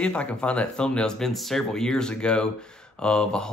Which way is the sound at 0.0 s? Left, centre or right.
Centre.